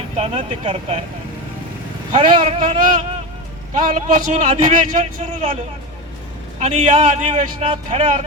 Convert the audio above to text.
निमित्तानं ते करताय. खऱ्या अर्थानं कालपासून अधिवेशन सुरू झालं आणि या अधिवेशनात खऱ्या अर्थानं.